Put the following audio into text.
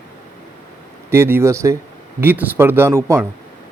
તે દિવસે ગીત સ્પર્ધાનું પણ.